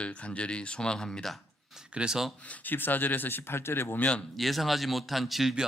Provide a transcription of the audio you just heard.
간절히 소망합니다. 그래서 14절에서 18절에 보면 예상하지 못한 질병,